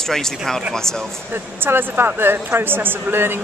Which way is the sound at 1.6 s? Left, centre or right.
Right.